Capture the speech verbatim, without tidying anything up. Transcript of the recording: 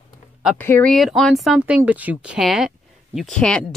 a period on something, but you can't. You can't.